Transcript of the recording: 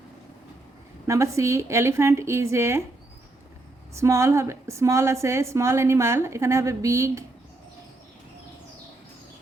Number C, elephant is a small হবে, small আছে, small animal, এখানে হবে বিগ।